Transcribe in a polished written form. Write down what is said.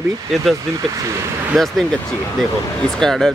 ये 10 दिन कच्ची है। 10 दिन कच्ची है। देखो इसका अडर।